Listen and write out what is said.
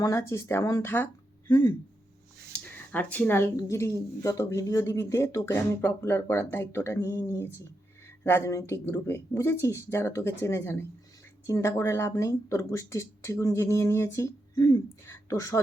আছিস তেমন থাক। হুম। আর ছিনালগিরি যত ভিডিও দিবি দে, তোকে আমি পপুলার করার দায়িত্বটা নিয়েই নিয়েছি রাজনৈতিক গ্রুপে, বুঝেছিস? যারা তোকে চেনে জানে, চিন্তা করে লাভ নেই। তোর গোষ্ঠীর ঠিকুঞ্জি নিয়ে নিয়েছি। তোর।